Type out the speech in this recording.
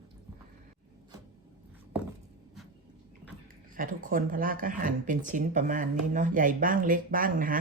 ค่ะทุกคนพอล่าก็หั่นเป็นชิ้นประมาณนี้เนาะใหญ่บ้างเล็กบ้างนะคะ